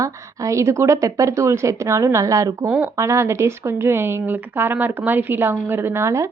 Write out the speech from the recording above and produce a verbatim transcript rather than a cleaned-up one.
இது கூட பெப்பர் தூள் சேர்த்துனாலும் நல்லாயிருக்கும். ஆனால் அந்த டேஸ்ட் கொஞ்சம் எங்களுக்கு காரமாக இருக்க மாதிரி ஃபீல் ஆகுங்கிறதுனால.